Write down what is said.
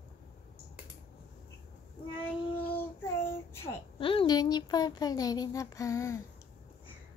눈이 펄펄. 응, 눈이 펄펄 내리나 봐.